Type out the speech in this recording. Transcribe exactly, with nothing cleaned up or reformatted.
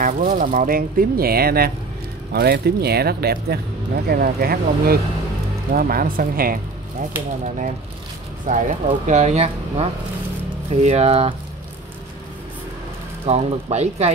Của nó là màu đen tím nhẹ nè, màu đen tím nhẹ rất đẹp nha. Nó cây là cây hắc long ngư, nó mã nó sân hàng đó, cho nên là anh em xài rất là ok nha. Đó thì uh, còn được bảy cây.